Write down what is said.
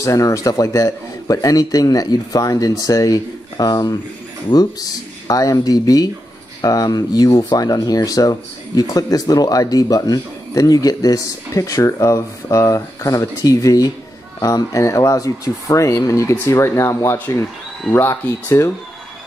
Center or stuff like that. But anything that you'd find in, say, IMDb, you will find on here. So you click this little ID button, then you get this picture of kind of a TV, and it allows you to frame. And you can see right now I'm watching Rocky 2.